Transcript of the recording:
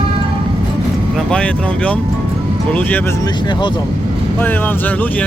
Tramwaje trąbią, bo ludzie bezmyślnie chodzą. Powiem wam, że ludzie